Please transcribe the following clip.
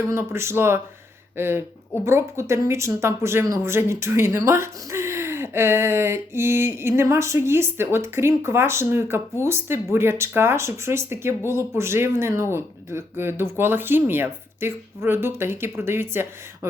Воно пройшло обробку термічну, там поживного вже нічого і нема. І нема що їсти. От крім квашеної капусти, бурячка, щоб щось таке було поживне, ну, довкола хімія. В тих продуктах, які продаються.